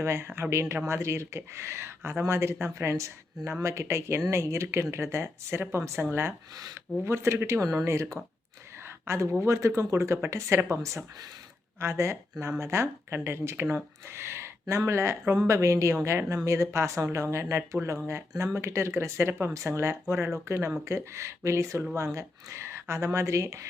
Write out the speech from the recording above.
அப்படின்ற மாதிரி இருக்குது. அதை மாதிரி தான் ஃப்ரெண்ட்ஸ், நம்மக்கிட்ட என்ன இருக்குன்றத சிறப்பம்சங்களை ஒவ்வொருத்தருக்கிட்டையும் ஒன்று ஒன்று இருக்கும். அது ஒவ்வொருத்தருக்கும் கொடுக்கப்பட்ட சிறப்பம்சம். அதை நாம் தான் கண்டறிஞ்சிக்கணும். நம்மளை ரொம்ப வேண்டியவங்க, நம்ம மீது பாசம் உள்ளவங்க, நட்பு உள்ளவங்க நம்மக்கிட்ட இருக்கிற சிறப்பம்சங்களை ஓரளவுக்கு நமக்கு வெளி சொல்லுவாங்க. அதை மாதிரி.